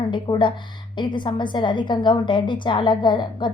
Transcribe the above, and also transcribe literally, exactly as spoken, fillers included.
నుండి కూడా వీరికి సమస్యలు అధికంగా ఉంటాయండి. చాలా గ.